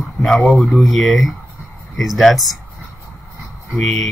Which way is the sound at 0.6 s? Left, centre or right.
Centre.